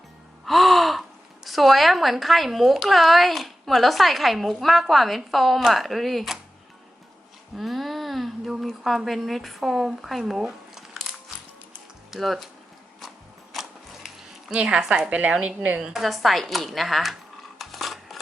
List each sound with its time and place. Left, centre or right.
0.4 s gasp: centre
1.5 s a woman's voice: centre
7.5 s a sound: centre
8.5 s a woman's voice: centre
12.1 s a woman's voice: centre
13.5 s a sound: centre
14.5 s a woman's voice: centre
15.4 s a woman's voice: right
15.9 s a woman's voice: centre
17.6 s a sound: centre